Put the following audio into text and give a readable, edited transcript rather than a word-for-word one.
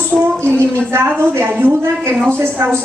Uso ilimitado de ayuda que no se está usando.